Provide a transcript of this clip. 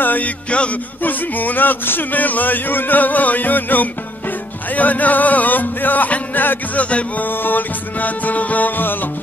يكغ وزمونا قشمي يونو يونو يونو يا حناك زغيبولك سنة الغوالة.